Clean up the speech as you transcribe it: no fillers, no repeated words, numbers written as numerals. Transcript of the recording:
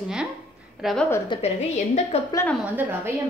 ரவை வறுத்த பிறகு எந்த கப்பில் நம்ம வந்து ரவையை